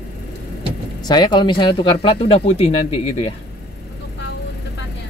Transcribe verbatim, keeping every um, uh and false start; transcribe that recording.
Saya kalau misalnya tukar plat tuh udah putih nanti gitu ya? Untuk tahun depannya.